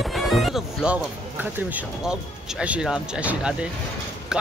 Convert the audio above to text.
The vlog of Khatri Mishra vlog. Jai Shri Ram, Jai Shri Radhe.